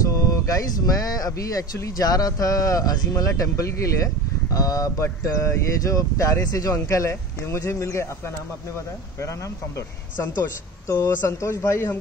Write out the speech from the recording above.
So guys, मैं अभी actually जा रहा था अझीमला टेम्पल के लिए, बट ये जो प्यारे से जो अंकल है ये मुझे मिल गए। आपका नाम आपने बताया? मेरा नाम संतोष। संतोष। तो संतोष भाई हम।